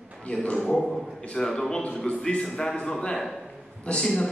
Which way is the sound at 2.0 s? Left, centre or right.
Left.